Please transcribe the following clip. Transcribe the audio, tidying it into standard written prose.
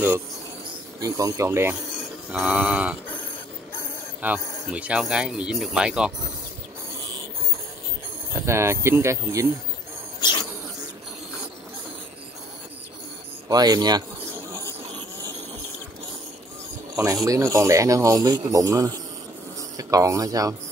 Được. Nhưng con tròn đèn. Không, 16 cái mình dính được 7 con. Hết 9 cái không dính. Quá em nha. Con này không biết nó còn đẻ nữa không, không biết cái bụng nó chắc còn hay sao.